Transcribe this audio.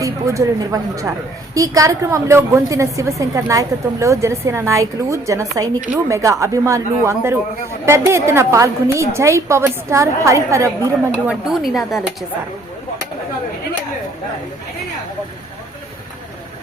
పూజలు నిర్వహించారు. ఈ కార్యక్రమంలో గొంతిన శివశంకర్ నాయకత్వంలో జనసేన నాయకులు, జన సైనికులు, మెగా అభిమానులు అందరూ పెద్ద ఎత్తున పాల్గొని జై పవర్ స్టార్ హరిహర వీరమల్లు అంటూ నినాదాలు చేశారు.